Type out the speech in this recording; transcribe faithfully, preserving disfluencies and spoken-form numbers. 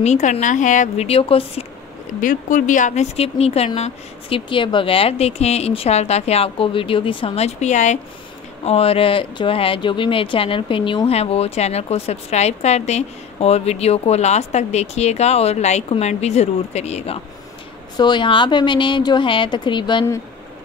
करना है। वीडियो को बिल्कुल भी आपने स्किप नहीं करना, स्किप किए बगैर देखें इंशाअल्लाह, ताकि आपको वीडियो की समझ भी आए। और जो है जो भी मेरे चैनल पे न्यू है वो चैनल को सब्सक्राइब कर दें और वीडियो को लास्ट तक देखिएगा और लाइक कमेंट भी ज़रूर करिएगा। सो यहाँ पे मैंने जो है तकरीबन।